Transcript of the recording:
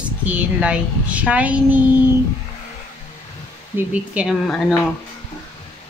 Skin like shiny. They became ano.